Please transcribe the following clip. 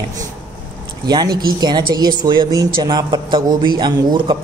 यानी कि कहना चाहिए सोयाबीन, चना, पत्ता गोभी, अंगूर, कपास।